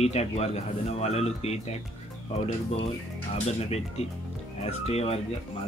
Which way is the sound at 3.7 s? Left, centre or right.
Left.